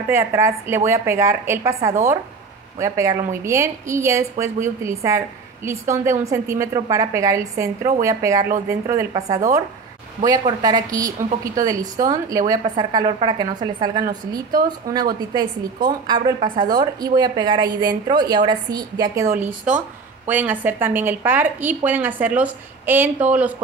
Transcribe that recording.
De atrás le voy a pegar el pasador, voy a pegarlo muy bien y ya después voy a utilizar listón de 1 centímetro para pegar el centro. Voy a pegarlo dentro del pasador. Voy a cortar aquí un poquito de listón, le voy a pasar calor para que no se le salgan los hilitos, una gotita de silicón, abro el pasador y voy a pegar ahí dentro y ahora sí ya quedó listo. Pueden hacer también el par y pueden hacerlos en todos los colores.